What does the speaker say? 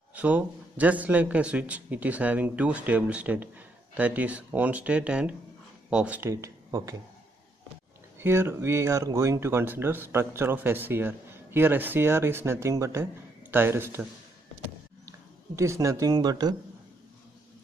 So just like a switch, it is having two stable state, that is on state and off state. Okay. Here we are going to consider structure of SCR. Here SCR is nothing but a thyristor. It is nothing but a